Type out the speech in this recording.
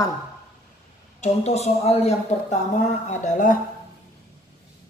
Contoh soal yang pertama adalah.